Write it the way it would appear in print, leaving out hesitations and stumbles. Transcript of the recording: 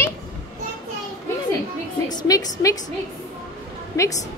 Mix, mix, mix, mix.